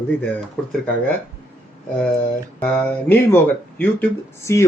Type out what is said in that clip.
வந்து இதை கொடுத்துருக்காங்க. நீல் மோகன், யூடியூப் CEO.